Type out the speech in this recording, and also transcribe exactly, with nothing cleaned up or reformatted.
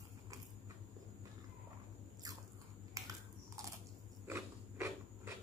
(no speech)